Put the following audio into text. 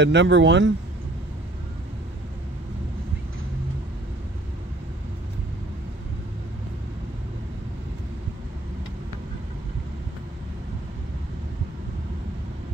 Number one.